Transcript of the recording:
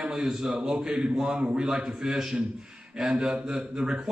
Family has located one where we like to fish, and the requirement.